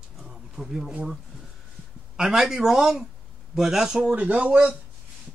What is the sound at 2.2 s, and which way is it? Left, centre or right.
Speech, centre.